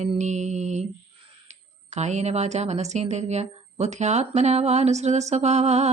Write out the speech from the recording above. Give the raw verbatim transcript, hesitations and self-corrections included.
കായേന വാചാ മനസേന്ദ്രിയ ബുദ്ധ്യാത്മനാ വാനുസൃതസ്വഭാവാ.